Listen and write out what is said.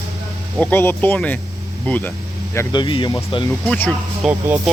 Около тони буде. Як довіємо остальну кучу, то около тони.